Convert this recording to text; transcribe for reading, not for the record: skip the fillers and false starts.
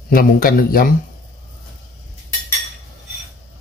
5 muỗng canh nước giấm.